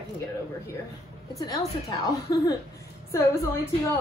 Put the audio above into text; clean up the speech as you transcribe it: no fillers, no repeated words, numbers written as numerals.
I can get it over here. It's an Elsa towel. So it was only $2.